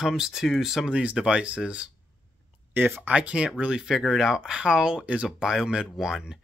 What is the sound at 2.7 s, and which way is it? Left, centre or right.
Speech, right.